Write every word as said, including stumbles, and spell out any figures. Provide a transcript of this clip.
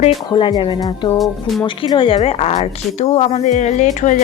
খোলা যাবে না, তো খুব মুশকিল হয়ে যাবে, আর খেতেও আমাদের লেট হয়ে যাবে।